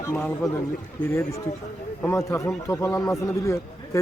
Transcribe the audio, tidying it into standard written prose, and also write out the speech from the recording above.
Mağluba döndük, geriye düştük. Ama takım toparlanmasını biliyor.